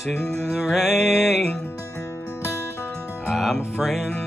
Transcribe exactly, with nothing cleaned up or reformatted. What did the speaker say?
To the rain. I'm a friend.